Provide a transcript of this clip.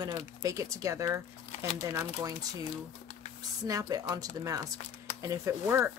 Going to bake it together, and then I'm going to snap it onto the mask. And if it works,